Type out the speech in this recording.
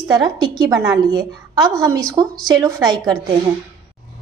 इस तरह टिक्की बना लिए। अब हम इसको सेलो फ्राई करते हैं।